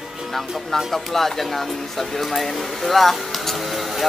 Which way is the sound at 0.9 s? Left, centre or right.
Centre.